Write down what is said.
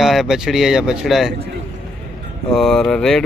है, बछड़ी है या बछड़ा है? और रेट।